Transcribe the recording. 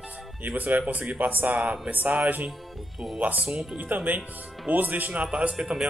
E você vai conseguir passar mensagem, o assunto e também os destinatários, que também é